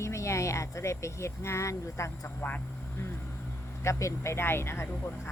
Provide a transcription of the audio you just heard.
แม่ใหญ่อาจจะได้ไปเฮ็ดงานอยู่ต่างจังหวัด ก็เป็นไปได้นะคะ ทุกคนค่ะ